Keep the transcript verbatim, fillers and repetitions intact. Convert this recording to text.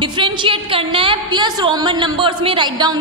Differentiate करना है plus Roman numbers में राइट डाउन।